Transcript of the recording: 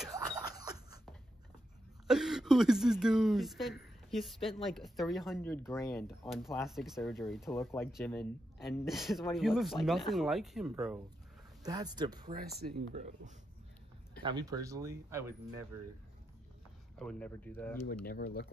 Who is this dude? He spent like 300 grand on plastic surgery to look like Jimin, and this is what he looks like now. He looks nothing like him, bro. That's depressing, bro. Now, me personally, I would never do that. You would never look